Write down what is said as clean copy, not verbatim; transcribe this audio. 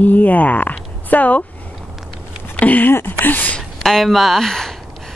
Yeah. So I'm